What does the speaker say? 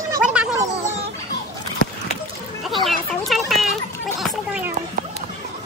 What about honey then? Okay, y'all, so we trying to find what's actually going on.